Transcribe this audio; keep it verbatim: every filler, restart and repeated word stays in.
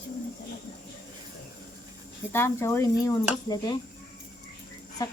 इथं आमच्या वहिनी येऊन बसले ते.